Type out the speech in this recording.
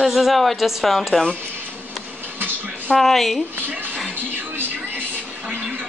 This is how I just found him. Hi.